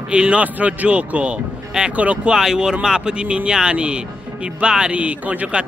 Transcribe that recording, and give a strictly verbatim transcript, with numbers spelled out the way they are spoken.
Il nostro gioco, eccolo qua, i warm up di Mignani, il Bari con giocatori.